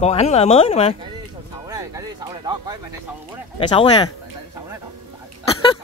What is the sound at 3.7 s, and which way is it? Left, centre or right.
Speech, centre.